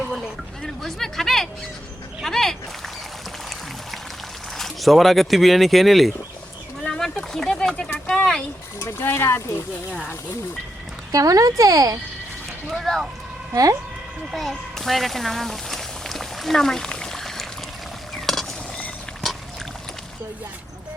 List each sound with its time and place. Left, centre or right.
0.6 s speech: centre
2.2 s a sound: centre
4.5 s speech: centre
6.8 s a sound: centre
8.8 s speech: left
11.1 s speech: right
12.7 s speech: centre
13.5 s speech: right
14.3 s a sound: centre